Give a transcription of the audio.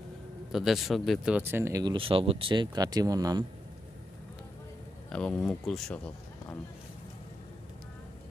তো দর্শক দেখতে পাচ্ছেন এগুলো সব হচ্ছে কাটিমন আম এবং মুকুল সহ আম।